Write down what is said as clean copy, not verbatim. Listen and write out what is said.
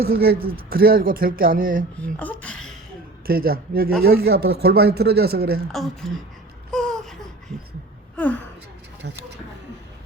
그게 그래가지고 될 게 아니에요. 대장 여기가 골반이 틀어져서 그래. 자, 자, 자.